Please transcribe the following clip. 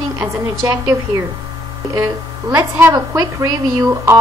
As an adjective here. Let's have a quick review.